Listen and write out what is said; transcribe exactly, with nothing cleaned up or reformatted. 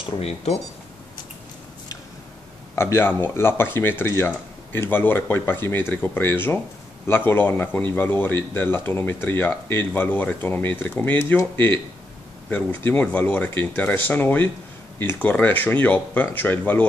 Strumento. Abbiamo la pachimetria e il valore poi pachimetrico preso, la colonna con i valori della tonometria e il valore tonometrico medio e per ultimo il valore che interessa a noi, il correction I O P, cioè il valore.